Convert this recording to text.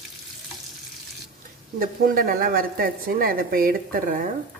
இந்த பூண்டை நல்லா வறுத்தாச்சு. நான் இதை இப்போ எடுத்துடுறேன்.